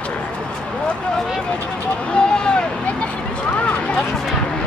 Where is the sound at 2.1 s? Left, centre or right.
Left.